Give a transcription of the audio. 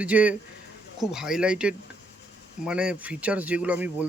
যে খুব হাইলাইটেড মানে ফিচার্স যেগুলো আমি বল।